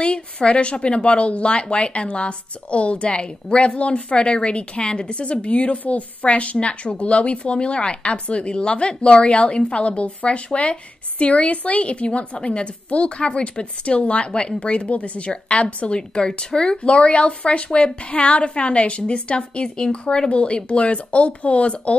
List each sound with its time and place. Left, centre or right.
0.0 s a woman's voice: left
6.6 s speech: left
16.2 s speech: left
16.9 s speech: left
20.2 s speech: left